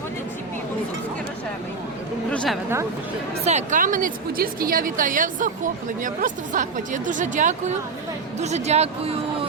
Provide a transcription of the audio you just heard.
Рожеве, так? Все, Кам'янець-Подільський, я вітаю, я в захопленні, я просто в захваті. Я дуже дякую, дуже дякую.